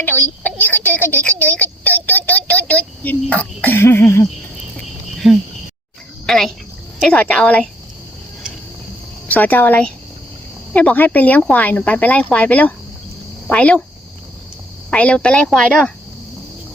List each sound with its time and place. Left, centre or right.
0.0 s a woman's voice: left
5.2 s speech: centre
6.2 s speech: centre
7.2 s speech: centre
9.2 s speech: left
14.8 s speech: centre